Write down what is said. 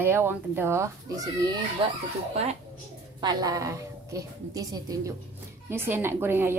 Saya orang Kedah di sini buat ketupat palas. Okey, nanti saya tunjuk. Ni saya nak goreng ayam.